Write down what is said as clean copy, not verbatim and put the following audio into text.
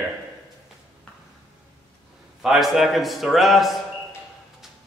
5 seconds to rest.